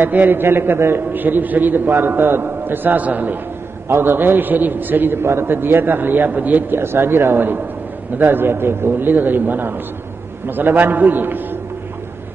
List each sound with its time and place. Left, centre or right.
0.0 s a man's voice: right
3.9 s a man's voice: right
6.8 s a man's voice: right